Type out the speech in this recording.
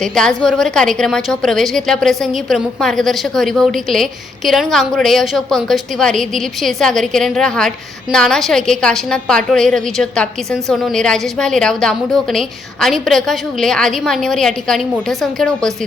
त्याचबरोबर कार्यक्रमाच्या प्रवेश घेतल्याप्रसंगी प्रमुख मार्गदर्शक हरिभाऊ ढिकले, किरण गांगुर्डे, अशोक पंकज तिवारी, दिलीप क्षीरसागर, किरण रहाट, नाना शेळके, काशीनाथ पाटोळे, रवी जगताप, किसन सोनवणे, राजेश भालेराव, दामू ढोकणे आणि प्रकाश उगले आदी मान्यवर या ठिकाणी मोठ्या संख्येने उपस्थित.